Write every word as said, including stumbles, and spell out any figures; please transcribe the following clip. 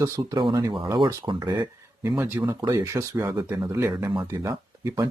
ಸೂತ್ರವನ್ನ ನೀವು ಅಳವಡಿಸ್ಕೊಂಡ್ರೆ ನಿಮ್ಮ ಜೀವನ ಕೂಡ ಯಶಸ್ವಿ ಆಗುತ್ತೆ ಅನ್ನೋದ್ರಲ್ಲಿ ಎರಡನೇ ಮಾತಿಲ್ಲ. ಈ ಪಂಚ.